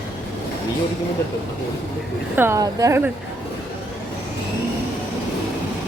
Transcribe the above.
നീ ഓടിക്കുമ്പോൾ തെറ്റും. അതാണ്.